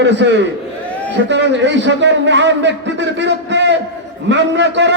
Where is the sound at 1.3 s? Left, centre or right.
Right.